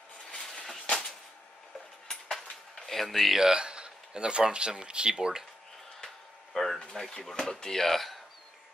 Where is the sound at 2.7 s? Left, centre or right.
Centre.